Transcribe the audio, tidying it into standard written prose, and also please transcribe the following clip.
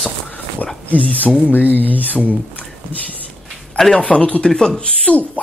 Voilà, ils y sont, mais ils sont difficiles. Allez, enfin, notre téléphone s'ouvre.